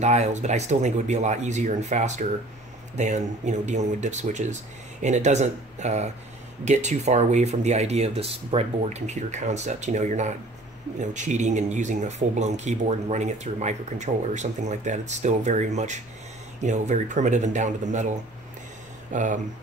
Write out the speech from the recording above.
Dials, but I still think it would be a lot easier and faster than, you know, dealing with dip switches. And it doesn't get too far away from the idea of this breadboard computer concept. You know, you're not, you know, cheating and using a full-blown keyboard and running it through a microcontroller or something like that. It's still very much, you know, very primitive and down to the metal.